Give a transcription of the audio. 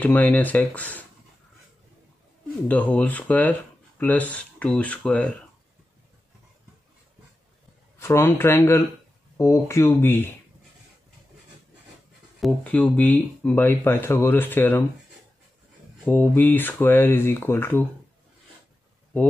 Minus x the whole square plus 2 square. From triangle OQB by Pythagoras theorem, OB square is equal to